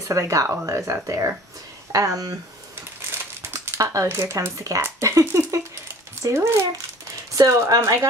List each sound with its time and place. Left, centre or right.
0.1 s speech: right
3.1 s crumpling: right
5.0 s speech: right
7.3 s speech: right